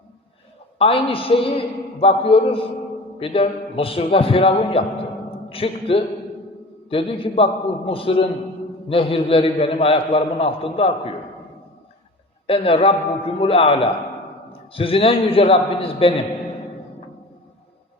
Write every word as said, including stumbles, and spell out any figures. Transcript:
Aynı şeyi bakıyoruz, bir de Mısır'da Firavun yaptı. Çıktı, dedi ki bak bu Mısır'ın nehirleri benim ayaklarımın altında akıyor. Ene rabbukumul a'la. Sizin en yüce Rabbiniz benim.